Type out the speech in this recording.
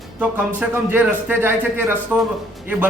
તો કમસે કમ જે રસ્તે જાય છે તે રસ્તો એ.